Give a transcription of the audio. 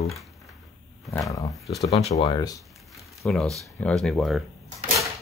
I don't know, just a bunch of wires. Who knows? You always need wire.